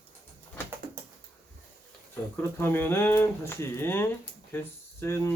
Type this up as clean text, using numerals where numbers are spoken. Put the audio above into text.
자, 그렇다면은 다시 get set.